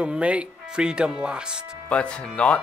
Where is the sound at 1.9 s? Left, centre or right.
Centre.